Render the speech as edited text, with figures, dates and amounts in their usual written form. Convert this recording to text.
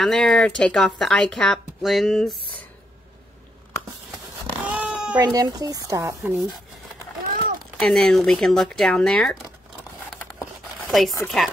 Down there, take off the eye cap lens. Brendan, please stop, honey. And then we can look down there. Place the cap.